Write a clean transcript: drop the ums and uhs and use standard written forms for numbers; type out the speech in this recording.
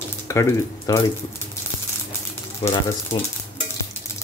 கடுகு தாளிப்பு ஒரு அரை ஸ்பூன்.